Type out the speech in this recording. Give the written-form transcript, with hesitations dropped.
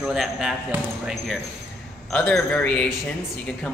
Throw that back elbow right here. Other variations, you can come